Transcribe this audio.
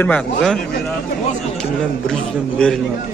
Bermadingiz, ha? 2 million 100 dan berilmadi.